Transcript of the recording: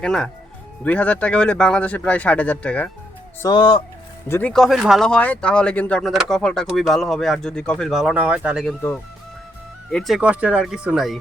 না, 2000 টাকা হলে বাংলাদেশে প্রায় 60,000 টাকা। সো যদি কফিল ভালো হয় তাহলে কিন্তু আপনাদের কপালটা খুবই ভালো হবে, আর যদি কফিল ভালো না হয় তাহলে কিন্তু এর চেয়ে কষ্টের আর কিছু নাই।